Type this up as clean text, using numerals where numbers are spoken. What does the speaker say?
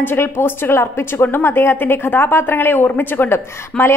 പോസ്റ്റുകൾ അർപ്പിച്ചുകൊണ്ടും അദ്ദേഹത്തിന്റെ കഥാപാത്രങ്ങളെ ഓർമ്മിച്ചുകൊണ്ടും.